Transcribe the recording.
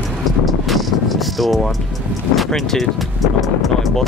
The store one. Printed, not embossed.